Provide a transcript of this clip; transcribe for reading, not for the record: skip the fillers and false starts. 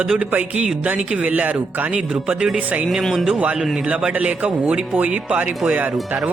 ద్రుపదుడిపైకి యుద్ధానికి వెళ్లారు. కానీ ద్రుపదుడి సైన్యం ముందు వాళ్ళు నిలబడలేక ఓడిపోయి పారిపోయారు.